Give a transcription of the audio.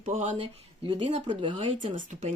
Погане, людина продвигається на ступень.